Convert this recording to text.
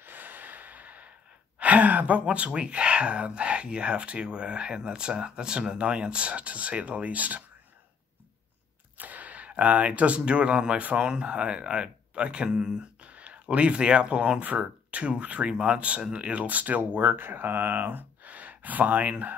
About once a week, you have to, and that's an annoyance to say the least. It doesn't do it on my phone. I can leave the app alone for 2-3 months and it'll still work fine.